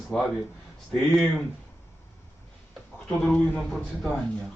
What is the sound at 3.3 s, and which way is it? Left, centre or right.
Speech, centre.